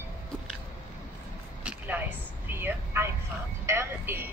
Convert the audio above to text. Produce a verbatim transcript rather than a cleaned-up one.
Gleis vier, Einfahrt R E.